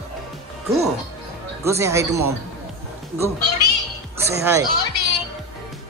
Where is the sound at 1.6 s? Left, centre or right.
Centre.